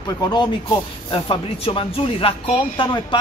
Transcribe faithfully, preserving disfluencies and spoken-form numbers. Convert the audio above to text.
Economico eh, Fabrizio Manzulli raccontano e parlano.